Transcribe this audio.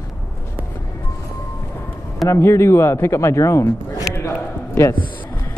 And I'm here to pick up my drone. Yes.